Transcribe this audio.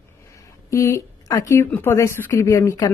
Y aquí podéis suscribir a mi canal.